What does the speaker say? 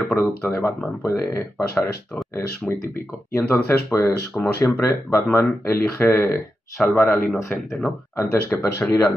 Producto de Batman puede pasar esto, es muy típico. Y entonces, pues como siempre, Batman elige salvar al inocente, ¿no? Antes que perseguir al